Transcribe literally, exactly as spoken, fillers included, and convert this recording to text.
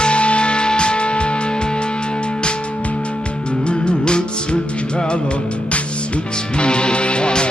We were together since we were five.